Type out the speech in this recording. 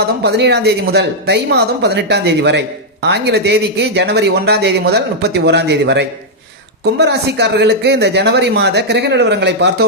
மாதம் 17ஆம் தேதி முதல் தை மாதம் 18ஆம் தேதி வரை. ஆங்கில தேதிக்கு ஜனவரி 1ஆம் தேதி முதல் 31ஆம் தேதி வரை. கும்பராசிக்காரர்களுக்கு இந்த ஜனவரி மாத கிரக நிலவரங்களை பார்த்தோம்.